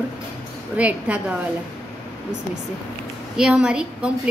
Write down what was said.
Red धागा वाला उसमें से ये हमारी कंप्लीट।